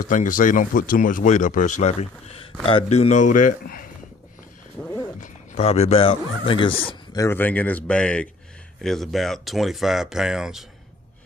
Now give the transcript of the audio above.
Thing to say, don't put too much weight up here, Slappy. I do know that. Probably about, I think it's everything in this bag is about 25 pounds.